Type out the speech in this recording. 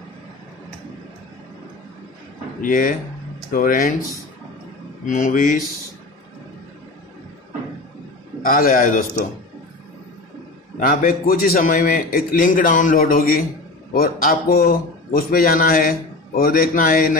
ये टोरेंट्स मूवीज आ गया है दोस्तों। यहाँ पे कुछ ही समय में एक लिंक डाउनलोड होगी और आपको उस पर जाना है और देखना है।